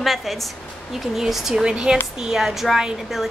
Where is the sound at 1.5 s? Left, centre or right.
Right.